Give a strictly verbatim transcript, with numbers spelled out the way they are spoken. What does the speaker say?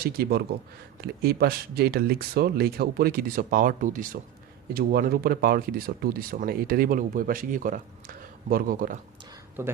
কি বর্গ। তাহলে এই পাশ যে এটা লিখছো, লেখা উপরে কি দিছো? পাওয়ার টু দিছো। এই যে ওয়ানের উপরে পাওয়ার কি দিছো? টু দিছো। মানে এটারই বলে উভয় পাশে কি করা? বর্গ করা। তো।